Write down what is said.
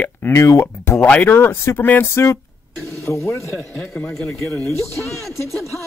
new, brighter Superman suit. But where the heck am I going to get a new suit? You can't! It's impossible.